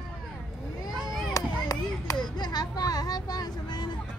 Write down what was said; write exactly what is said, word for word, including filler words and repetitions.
Yeah, you did good. High five, high five, Savannah.